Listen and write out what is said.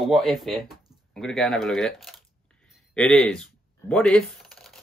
What if here? I'm going to go and have a look at it. It is, what if